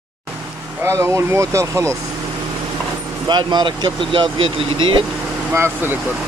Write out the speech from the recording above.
هذا هو الموتر خلص بعد ما ركبت ال gasket الجديد مع السيليكون.